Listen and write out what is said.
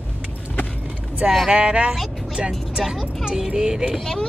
Da da da dun dun dee dee dee.